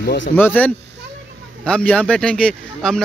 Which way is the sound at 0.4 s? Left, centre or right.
Centre.